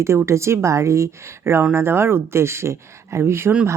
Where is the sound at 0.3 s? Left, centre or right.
Right.